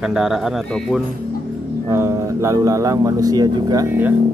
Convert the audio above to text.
Kendaraan ataupun lalu lalang manusia juga ya.